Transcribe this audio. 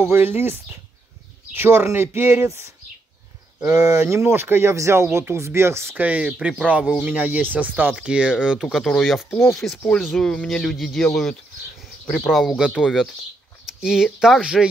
Лист, черный перец. Немножко я взял вот узбекской приправы, у меня есть остатки, ту, которую я в плов использую, мне люди делают, приправу готовят. И также